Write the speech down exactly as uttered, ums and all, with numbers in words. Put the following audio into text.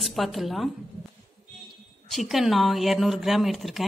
பார்த்துடலாம். சிக்கன் நான் இரநூறு கிராம் எடுத்திருக்கேன்.